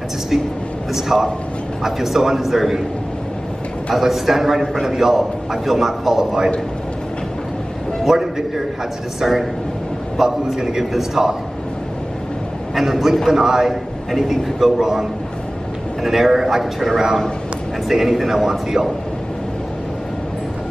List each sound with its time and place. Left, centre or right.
0.9 s a man's voice: centre
3.9 s a man's voice: centre
8.0 s a man's voice: centre
12.7 s a man's voice: centre
13.3 s a man's voice: centre